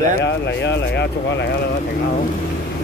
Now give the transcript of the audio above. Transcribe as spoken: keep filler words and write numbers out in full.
嚟啊嚟啊嚟啊，捉啊嚟啊嚟啊，停啊好。